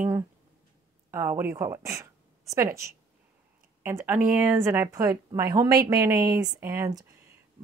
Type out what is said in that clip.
What do you call it? Spinach and onions, and I put my homemade mayonnaise and